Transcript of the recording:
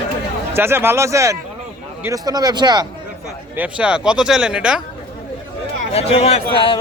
চাচা ভালো আছেন? গৃহস্থ না ব্যবসা? ব্যবসা। কত চাইলেন এটা?